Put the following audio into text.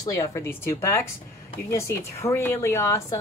For these two packs. You can just see it's really awesome.